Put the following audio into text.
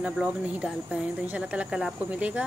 Blog नहीं डाल पाए हैं। तो इंशाअल्लाह ताला कल आपको मिलेगा।